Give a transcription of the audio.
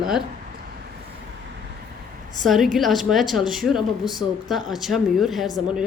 Sarı gül açmaya çalışıyor ama bu soğukta açamıyor. Her zaman öyle.